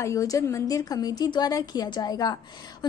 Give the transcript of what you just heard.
आयोजन मंदिर कमेटी द्वारा किया जाएगा।